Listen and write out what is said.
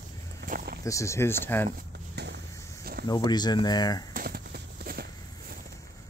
This is his tent. Nobody's in there.